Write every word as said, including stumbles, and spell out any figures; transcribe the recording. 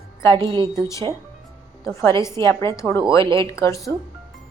કાઢી લીધું છે. તો ફરીથી આપણે થોડું ઓઇલ એડ કરશું.